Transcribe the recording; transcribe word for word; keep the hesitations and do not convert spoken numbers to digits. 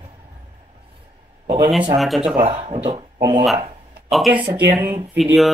Pokoknya sangat cocok lah untuk pemula. Oke, sekian video.